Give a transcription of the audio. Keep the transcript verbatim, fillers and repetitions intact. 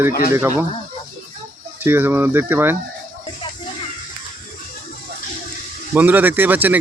দেখাবো। ঠিক আছে বন্ধুরা, দেখতে পারেন। বন্ধুরা, দেখতেই পাচ্ছেন।